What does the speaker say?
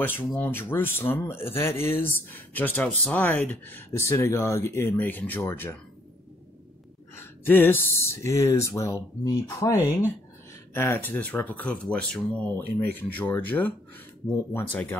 Western Wall in Jerusalem that is just outside the synagogue in Macon, Georgia. This is, well, me praying at this replica of the Western Wall in Macon, Georgia, once I got